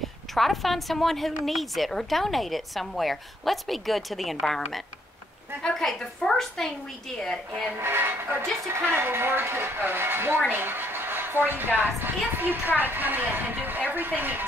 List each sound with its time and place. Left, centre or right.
0.3 s a woman's voice: centre
7.8 s a woman's voice: right